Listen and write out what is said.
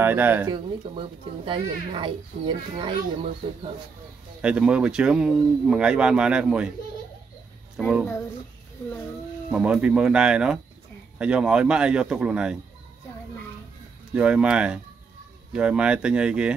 ដែរ ជើងនេះក៏មើលពីជើងទៅរៀនថ្ងៃរៀនថ្ងៃវាមើលពេលព្រឹក ហើយទៅមើលបើជើងមួយថ្ងៃបានប៉ុន្មានដែរក្មួយទៅមើល10000 20000ដែរណោះហើយយកមកឲ្យម៉ាក់ហើយយកទុកខ្លួនឯង យកឲ្យម៉ែ យកឲ្យម៉ែយកឲ្យម៉ែទិញអីគេ?